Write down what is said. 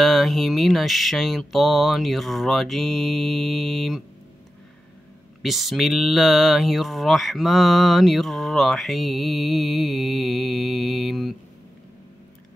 من الشيطان الرجيم. بسم الله الرحمن الرحيم.